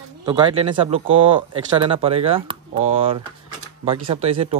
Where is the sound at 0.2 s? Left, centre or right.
Centre.